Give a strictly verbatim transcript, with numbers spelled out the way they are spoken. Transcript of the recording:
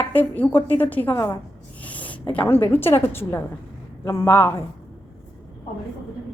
কাটতে ইউ করতেই তো ঠিক হবে আবার। কেমন বেরোচ্ছে দেখো চুল, আবার লম্বা হয়ে।